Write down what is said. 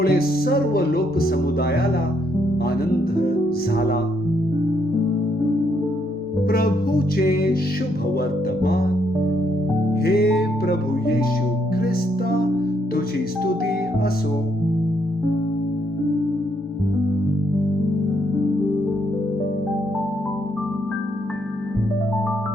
सर्व लोकसमुदायाला आनंद झाला. प्रभूचे शुभ वर्तमान. हे प्रभू येशू ख्रिस्ता, तुझी स्तुती असो.